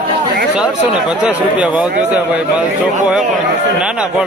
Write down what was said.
450 રૂપિયા ભાવ થયો છે ભાઈ. માલ ચોખ્ખો હે પણ નાના ફળ.